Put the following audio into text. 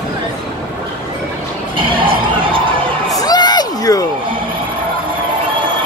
You.